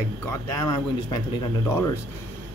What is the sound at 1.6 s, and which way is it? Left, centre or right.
Speech, centre.